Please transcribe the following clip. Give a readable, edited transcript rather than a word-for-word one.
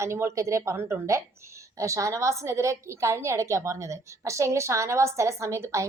അനുമോൾക്കെതിരെ പറഞ്ഞിട്ടുണ്ട്. ഷാനവാസിനെതിരെ ഈ കഴിഞ്ഞ ഇടയ്ക്കാണ് പറഞ്ഞത്. പക്ഷേ എങ്കിലും ഷാനവാസ് ചില സമയത്ത്.